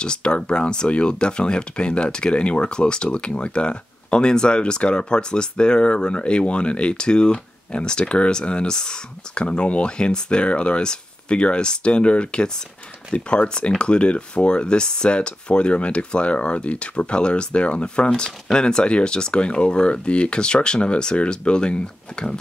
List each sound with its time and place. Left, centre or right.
0.0 s speech: left